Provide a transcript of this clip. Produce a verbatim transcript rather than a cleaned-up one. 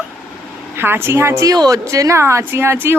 হাঁচি হাঁচি হচ্ছে না, হাঁচি হাঁচি।